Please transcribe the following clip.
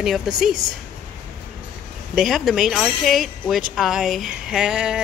Of the Seas. They have the main arcade, which I had.